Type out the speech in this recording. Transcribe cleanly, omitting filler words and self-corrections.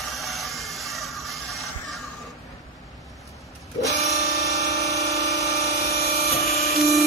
(no speech)